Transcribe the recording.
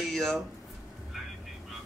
You, yo.